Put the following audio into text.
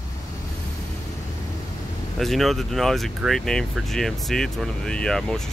As you know, the Denali is a great name for GMC. It's one of the most